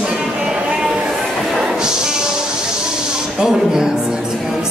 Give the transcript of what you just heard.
Oh, yeah, saxophone.